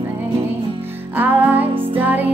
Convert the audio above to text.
thing. I like studying.